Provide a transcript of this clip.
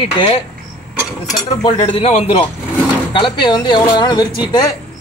இந்த centre bolt எடுத்தீங்கன்னா வந்துடும். கலப்பையை வந்து எவ்வளோ வேணாலும் விரிச்சிட்டு.